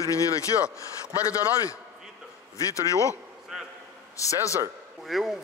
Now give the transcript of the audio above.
Meninos aqui, ó. Como é que é teu nome? Vitor. Vitor e o? César. César? Eu